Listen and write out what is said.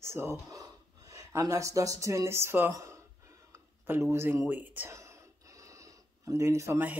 So I'm not just doing this for losing weight. I'm doing it for my health.